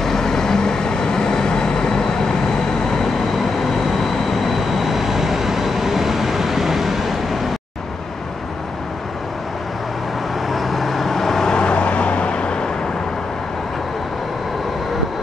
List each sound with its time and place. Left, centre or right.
0.0 s vehicle: centre
4.0 s vehicle: centre
10.5 s vehicle: centre
11.5 s vehicle: left